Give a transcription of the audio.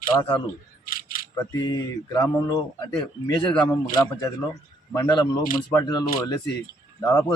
కళాకారులు ప్రతి గ్రామంలో, అంటే మేజర్ గ్రామ పంచాయతీలో, మండలంలో, మున్సిపాలిటీలలో వెళ్ళేసి దాదాపు.